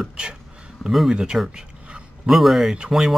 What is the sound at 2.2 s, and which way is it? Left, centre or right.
Speech, centre.